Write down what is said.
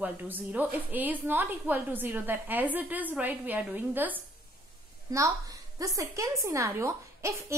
To 0. If a is not equal to 0, then as it is, right, we are doing this. Now the second scenario, if a